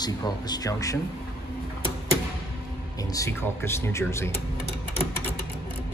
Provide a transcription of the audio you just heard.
Secaucus Junction in Secaucus, New Jersey.